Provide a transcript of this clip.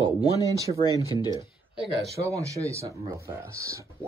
What 1 inch of rain can do. Hey guys, so I want to show you something real fast.